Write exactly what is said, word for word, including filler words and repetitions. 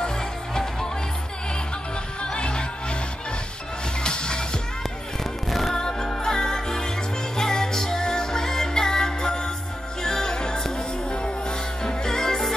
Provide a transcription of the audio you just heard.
Boy, you stay on my mind. Body's reaction when I'm close to you. This.